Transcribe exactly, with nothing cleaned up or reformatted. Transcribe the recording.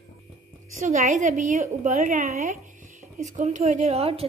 So guys, अभी ये उबल रहा है, इसको हम थोड़ी देर और।